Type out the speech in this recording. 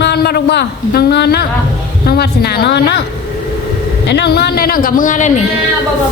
นอนบ่ลูกบ่น้องนอนเนาะน้องวัฒนานอนเนาะ แล้วน้องนอนได้น้องกับเมื่อแล้วนี่ บ่บ่